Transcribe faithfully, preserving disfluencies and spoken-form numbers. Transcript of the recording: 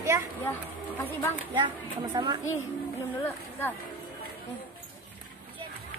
Ya, ya. Makasih, Bang. Ya, sama-sama. Nih, minum dulu. Bentar. Nih.